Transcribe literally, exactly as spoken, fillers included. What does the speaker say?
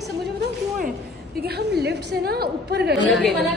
मुझे बताओ क्यों है? क्योंकि हम लिफ्ट से ना ऊपर गए।